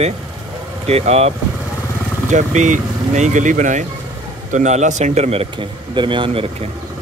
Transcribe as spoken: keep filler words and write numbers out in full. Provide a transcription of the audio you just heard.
कि आप जब भी नई गली बनाएं तो नाला सेंटर में रखें, दरमियान में रखें।